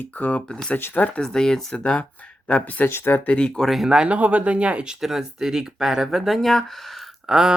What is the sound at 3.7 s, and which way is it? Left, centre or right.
Speech, centre.